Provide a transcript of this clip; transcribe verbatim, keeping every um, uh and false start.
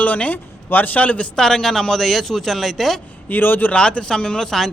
లోనే వర్షాలు విస్తారంగా నమోదయ్యే సూచనలు అయితే ఈరోజు రాత్రి సమయంలో సాయంత్రం.